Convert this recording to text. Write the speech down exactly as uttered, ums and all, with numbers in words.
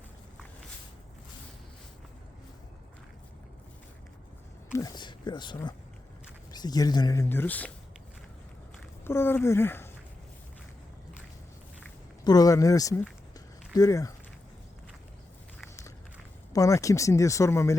Evet, biraz sonra biz de geri dönelim diyoruz. Buralar böyle. Buralar neresi mi? Diyor ya. Bana kimsin diye sorma.